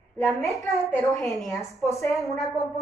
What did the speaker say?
Las mezclas heterogéneas poseen una composición.